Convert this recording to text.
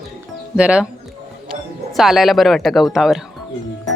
जरा चालायला बरं वाटतं गवतावर.